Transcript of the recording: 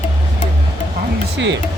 당시.